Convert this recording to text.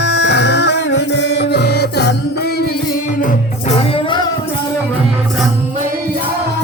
తల్లివి నీవే, తండ్రివి నీవే, సర్వం సర్వం బ్రహ్మయ్యా.